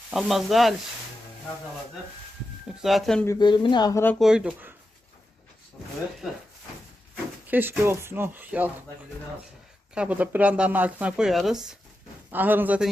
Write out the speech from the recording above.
Almaz da Aliş. Nasıl alacak? Yok, zaten bir bölümünü ahıra koyduk. Evet de. Keşke olsun oh ya. Buradakileri alsın. Kapıda brandanın altına koyarız. Ahırın zaten.